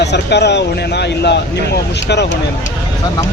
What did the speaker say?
ಸರ್ಕಾರ ಹೊಣೆನಾ ಇಲ್ಲ ನಿಮ್ಮ ಮುಷ್ಕರ ಹೊಣೆನಾ? ಸರ್, ನಮ್ಮ.